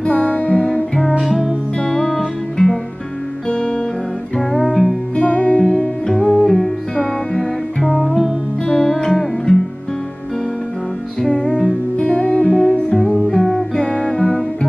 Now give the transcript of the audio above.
하게 했었고 그대 그림 속의 꽃들 놓친 그대 생각에 난.